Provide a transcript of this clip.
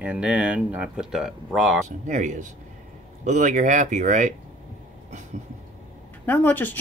And then I put the rock, and there he is. Looks like you're happy, right? Not much has